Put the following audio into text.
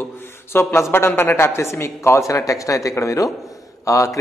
So plus button పైన tap చేసి మీకు కావాల్సిన టెక్స్ట్ అయితే ఇక్కడ మీరు